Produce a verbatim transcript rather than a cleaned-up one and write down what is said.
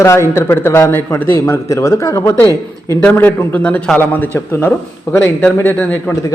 Inter పెడతాడా అనేటువంటిది మనకు తెలియదు. కాకపోతే ఇంటర్మీడియట్ ఉంటుందని చాలామంది చెప్తున్నారు. ఒకవేళ ఇంటర్మీడియట్ అనేటువంటిది.